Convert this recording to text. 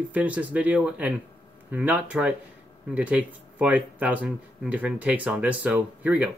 Finish this video and not try to take 5,000 different takes on this, so here we go.